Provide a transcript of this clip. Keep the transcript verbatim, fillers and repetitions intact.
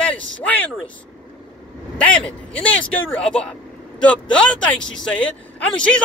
That is slanderous. Damn it. And then Scooter, uh, the, the other thing she said, I mean, she's